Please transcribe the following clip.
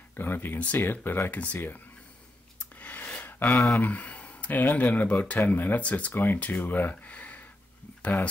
Don't know if you can see it, but I can see it. And in about 10 minutes, it's going to pass.